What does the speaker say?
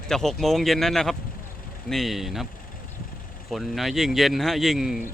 จะ6 โมงเย็นนั้นนะครับ นี่นะครับ คนนะยิ่งเย็นฮะยิ่ง